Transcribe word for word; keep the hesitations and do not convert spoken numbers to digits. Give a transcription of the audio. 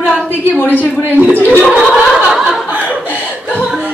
আনতে গিয়ে মরিচের গুঁড়ো এনেছিল। তো।